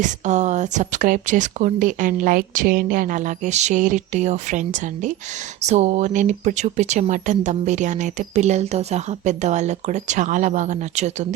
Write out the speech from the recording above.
Subscribe చేసుకోండి and like చేయండి and అలాగే share it to your friends అండి. సో నేను ఇప్పుడు చూపించే మటన్ దమ్ బిర్యానీ అయితే పిల్లలతో సహా పెద్దవాళ్ళకు కూడా చాలా బాగా నచ్చుతుంది.